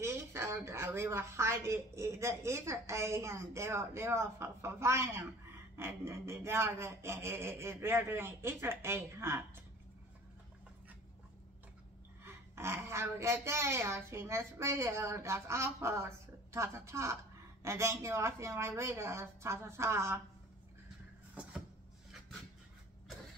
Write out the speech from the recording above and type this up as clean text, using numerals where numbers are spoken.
Easter, we will hide the Easter egg, and they will find them. And we are doing Easter egg hunt. And have a good day. I'll see you next video. That's all, folks. Ta ta ta. And thank you for watching my videos. Ta ta ta.